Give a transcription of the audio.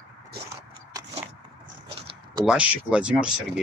Улащик Владимир Сергеевич.